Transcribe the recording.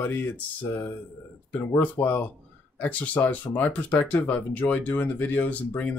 It's been a worthwhile exercise from my perspective. I've enjoyed doing the videos and bringing